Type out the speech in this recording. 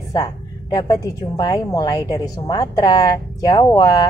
Dapat dijumpai mulai dari Sumatera, Jawa,